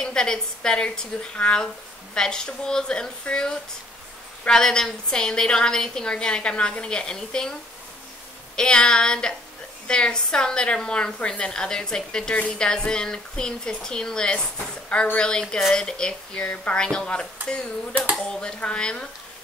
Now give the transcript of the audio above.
Think that it's better to have vegetables and fruit rather than saying they don't have anything organic, I'm not going to get anything. And there's some that are more important than others, like the Dirty Dozen, Clean 15 lists are really good if you're buying a lot of food all the time.